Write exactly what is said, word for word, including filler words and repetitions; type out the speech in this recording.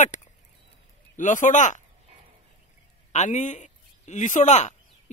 लसोडा आणि लिसोडा.